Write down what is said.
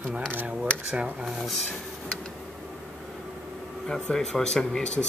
And that now works out as about 35 centimetres to the